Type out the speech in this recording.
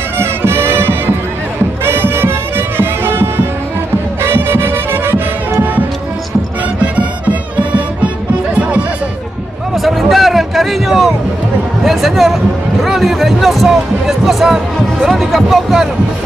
Vamos a brindar el cariño del señor Ronnie Reynoso, mi esposa Verónica Paucar.